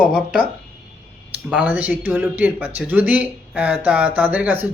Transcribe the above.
অভাবটা বাংলাদেশ একটু হলেও টের পাচ্ছে। যদি তাদের কাছে।